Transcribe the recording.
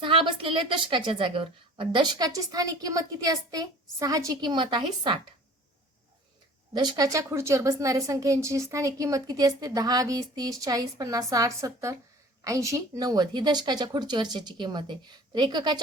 6 बसलेले आहे दशकाच्या जागेवर. मग दशकाची स्थानिक किंमत किती असते? 6ची किंमत आहे 60. दशकाच्या खुर्चीवर बसणाऱ्या संख्येची स्थानिक किंमत किती असते? 10, 20, 30, 40, 50, 60, 70, 80, 90 ही दशकाच्या खुर्चीवरची किंमत आहे. तर एककाच्या